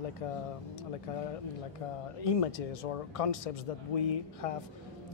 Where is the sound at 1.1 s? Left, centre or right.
Left.